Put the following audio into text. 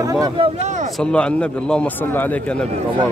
الله، صلوا على النبي، اللهم صل عليك يا نبي. تبارك.